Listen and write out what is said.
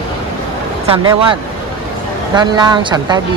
จำได้ว่า ด้านล่างชั้นใต้ดิน